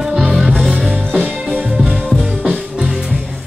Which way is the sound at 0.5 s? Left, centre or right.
Centre.